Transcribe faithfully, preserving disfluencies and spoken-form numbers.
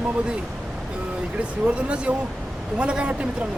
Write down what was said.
मध्ये अं, इकडे श्रीवर्धनलाच येऊ. तुम्हाला काय वाटते मित्रांनो?